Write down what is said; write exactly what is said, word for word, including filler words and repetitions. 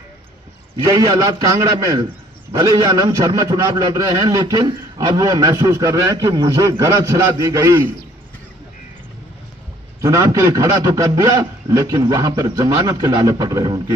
यही हालात कांगड़ा में, भले ही आनंद शर्मा चुनाव लड़ रहे हैं, लेकिन अब वो महसूस कर रहे हैं कि मुझे गलत सलाह दी गई, चुनाव के लिए खड़ा तो कर दिया, लेकिन वहां पर जमानत के लाले पड़ रहे हैं उनकी।